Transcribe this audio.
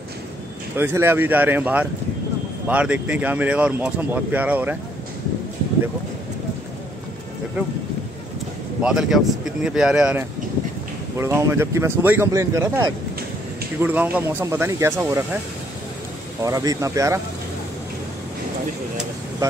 तो इसलिए अभी जा रहे हैं बाहर, बाहर देखते हैं क्या मिलेगा। और मौसम बहुत प्यारा हो रहा है, देखो, देख रहे हो बादल क्या कितने प्यारे आ रहे हैं गुड़गांव में। जबकि मैं सुबह ही कंप्लेन कर रहा था आज कि गुड़गांव का मौसम पता नहीं कैसा हो रखा है, और अभी इतना प्यारा। बारिश हो जाएगा।